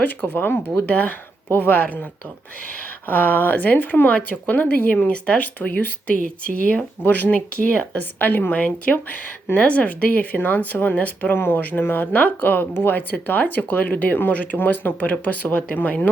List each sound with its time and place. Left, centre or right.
0.0 s speech: left
0.9 s speech: left
1.5 s speech: left
1.7 s speech: left
3.1 s speech: left